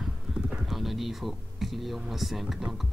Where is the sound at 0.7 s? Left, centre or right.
Centre.